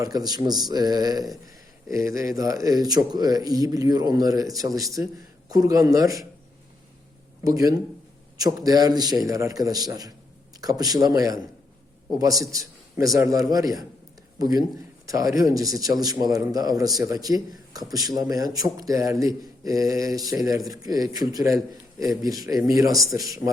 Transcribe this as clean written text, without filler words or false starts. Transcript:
Arkadaşımız da çok iyi biliyor, onları çalıştı. Kurganlar bugün çok değerli şeyler arkadaşlar. Kapışılamayan o basit mezarlar var ya, bugün tarih öncesi çalışmalarında Avrasya'daki kapışılamayan çok değerli şeylerdir. Kültürel bir mirastır.